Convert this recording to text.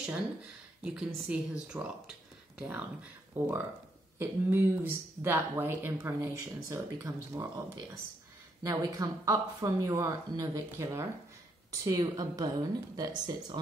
You can see has dropped down, or it moves that way in pronation, so it becomes more obvious. Now we come up from your navicular to a bone that sits on